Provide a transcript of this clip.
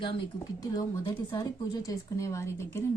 మీకు కిట్టులో మొదటిసారి పూజ చేసుకునే వారి దగ్గర.